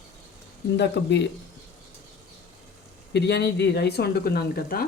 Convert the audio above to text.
ఇందాక బిర్యానీది రైస్ వండుకున్నాను కదా.